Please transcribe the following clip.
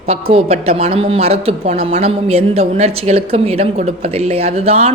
பக்குவப்பட்ட மனமும் மரத்து போன மனமும் எந்த உணர்ச்சிகளுக்கும் இடம் கொடுப்பதில்லை. அதுதான்.